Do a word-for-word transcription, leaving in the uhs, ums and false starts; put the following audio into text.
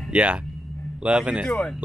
Yeah, loving it. Doing?